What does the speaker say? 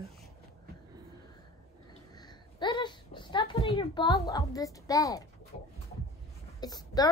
Let us stop putting your ball on this bed. It's dirty.